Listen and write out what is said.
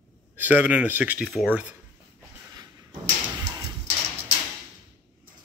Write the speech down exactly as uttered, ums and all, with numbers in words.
Seven and a sixty-fourth.